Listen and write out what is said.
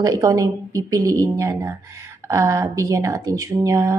Ikaw na yung pipiliin niya na bigyan ng atensyon niya.